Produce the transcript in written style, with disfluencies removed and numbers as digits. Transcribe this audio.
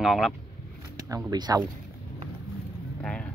Ngon lắm, nó không có bị sâu. Cái.